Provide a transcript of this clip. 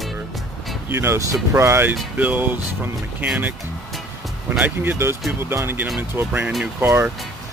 Or, you know, surprise bills from the mechanic. When I can get those people done and get them into a brand new car,